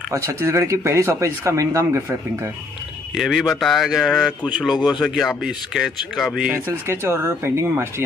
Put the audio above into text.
और छत्तीसगढ़ की पहली शॉप है जिसका मेन काम गिफ्ट रैपिंग का है। ये भी बताया गया है कुछ लोगों से कि आप स्केच का भी, पेंसिल स्केच और पेंटिंग में मास्टरी।